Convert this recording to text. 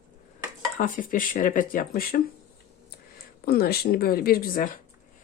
Hafif bir şerbet yapmışım. Bunları şimdi böyle bir güzel.